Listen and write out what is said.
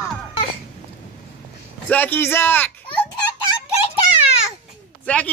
Zachy Zach! Zachy.